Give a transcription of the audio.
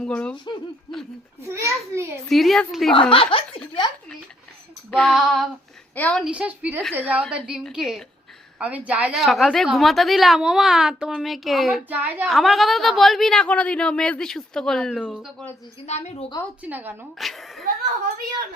গরম। Seriously? Seriously না। Seriously? বাহ, এই আমার নিঃশ্বাস ফিরেছে যাও তার ডিম খেয়ে। আমি যাই যাই সকাল থেকে ঘুমাতে দিলাম ওমা তোমার মেয়েকে। আমার যাই যাই আমার কথা তো বলবি না কোনোদিনও, মেজদি সুস্থ করলো। সুস্থ করেছিস, কিন্তু আমি রোগা হচ্ছি না কেন? হবেও না।